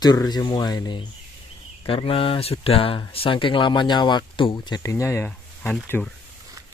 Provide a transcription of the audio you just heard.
Hancur semua ini karena sudah saking lamanya waktu, jadinya ya hancur.